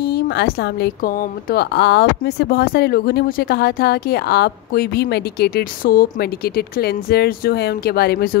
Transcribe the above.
अस्सलाम वालेकुम। तो आप में से बहुत सारे लोगों ने मुझे कहा था कि आप कोई भी medicated soap, medicated cleansers जो हैं उनके बारे में ज़रूर।